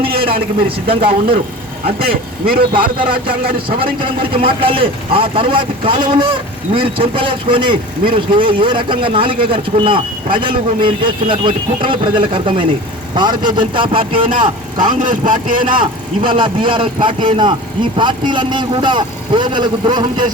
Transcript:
చేయడానికి మీరు సిద్ధంగా ఉన్నారు. అంటే మీరు భారత రాజ్యాంగాన్ని సవరించడం గురించి మాట్లాడలే. ఆ తర్వాతి కాలంలో మీరు చెంపలేసుకొని మీరు ఏ రకంగా నాలిక గరుచుకున్నా ప్రజలకు మీరు చేస్తున్నటువంటి కుట్రలు ప్రజలకు అర్థమైనవి. భారతీయ జనతా పార్టీ అయినా, కాంగ్రెస్ పార్టీ అయినా, ఇవాళ బీఆర్ఎస్ పార్టీ అయినా, ఈ పార్టీలన్నీ కూడా పేదలకు ద్రోహం చేసి.